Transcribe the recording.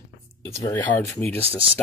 It's very hard for me just to stop.